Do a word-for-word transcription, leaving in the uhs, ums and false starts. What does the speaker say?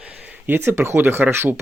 Яйце приходить хорошо.